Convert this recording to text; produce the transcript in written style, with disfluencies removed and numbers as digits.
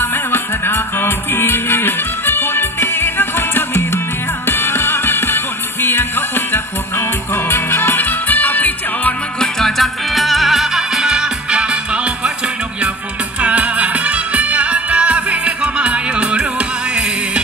แม่วัฒนาของพี่ คนดีนะคงจะมีเสน่หา คนเพียงเขาคงจะควงน้องก่อน เอาพี่จอนมันคนจอจัดลา มาบางเบาก็ช่วยนกยาวคุ้มค่า การดาพี่ก็มาอยู่ด้วย